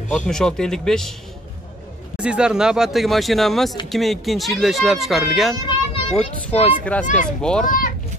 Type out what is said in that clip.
66 55. Azizlar, navbatdagi mashinamiz 2002-yilda ishlab chiqarilgan, 30% kraskasi bor.